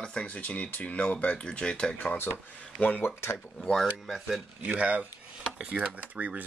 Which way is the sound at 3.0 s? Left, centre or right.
Left.